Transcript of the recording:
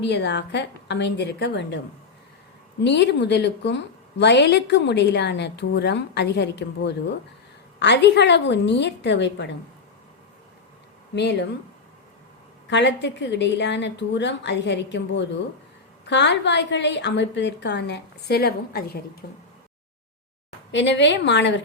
கூடியதாக அமைந்திருக்க வேண்டும். நீர் முதலுக்கும் வயலுக்கும் இடையிலான தூரம் அதிகரிக்கும் போது அதிகளவு நீர் தேவைப்படும். மேலும் களத்துக்கு இடையிலான தூரம் அதிகரிக்கும் போது கால்வாய்களை அமைப்பதற்கான செலவும் அதிகரிக்கும். எனவே மாணவர்கள்.